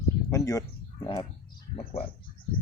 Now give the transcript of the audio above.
วันหยุดนะครับ มากวาด